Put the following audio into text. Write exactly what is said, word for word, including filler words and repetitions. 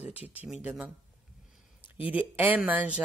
Timidement. Il est immangeable.